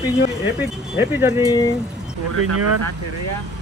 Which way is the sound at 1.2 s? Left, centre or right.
Centre.